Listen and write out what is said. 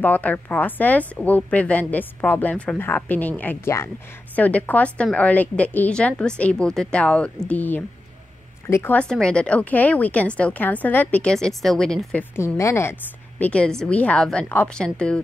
About our process will prevent this problem from happening again. So the customer, or like the agent, was able to tell the customer that, okay, we can still cancel it because it's still within 15 minutes, because we have an option to